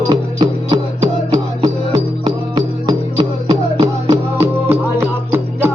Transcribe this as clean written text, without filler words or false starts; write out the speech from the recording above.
माझ्या.